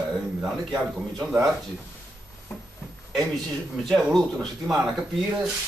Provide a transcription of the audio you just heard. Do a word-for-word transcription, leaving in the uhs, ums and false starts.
Mi danno le chiavi, comincio ad andarci e mi ci, mi ci è voluto una settimana a capire.